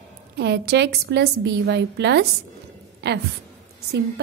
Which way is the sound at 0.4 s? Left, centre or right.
Right.